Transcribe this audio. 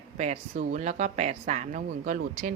80 แล้วก็ 83 น้องหวึงก็หลุดเช่น